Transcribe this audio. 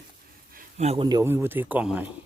มาคนเดียวมีผู้ถือกล้องให้